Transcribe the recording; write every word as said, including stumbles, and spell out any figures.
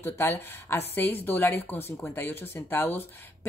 Total a seis dólares con cincuenta y ocho centavos.